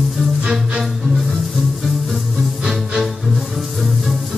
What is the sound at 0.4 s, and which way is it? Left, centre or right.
Music, right.